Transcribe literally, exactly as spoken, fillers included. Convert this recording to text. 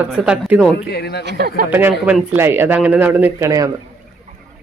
കുറച്ച് തട്ടി നോക്കി. അപ്പം ഞങ്ങൾക്ക് മനസ്സിലായി അതങ്ങനെ അവിടെ നിൽക്കണേന്ന്.